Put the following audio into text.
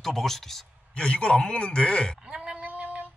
또 먹을 수도 있어. 야, 이건 안 먹는데.